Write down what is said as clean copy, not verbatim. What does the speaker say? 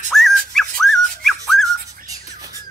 (no speech)